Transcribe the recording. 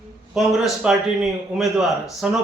કોંગ્રેસ પાર્ટીની ઉમેદવાર સનો.